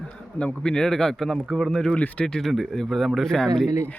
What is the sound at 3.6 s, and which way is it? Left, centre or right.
Speech, right.